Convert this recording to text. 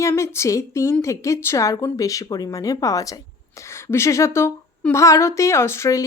চেয়ে 3 থেকে 4 গুণ বেশি পরিমাণে পাওয়া যায়। বিশেষত ভারতে, অস্ট্রেলিয়া।